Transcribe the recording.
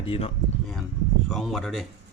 ดีเนาะ แม่น สองงวดแล้วเด้